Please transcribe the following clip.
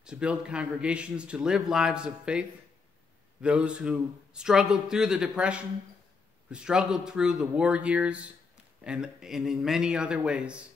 To build congregations, to live lives of faith, those who struggled through the Depression, who struggled through the war years, and in many other ways.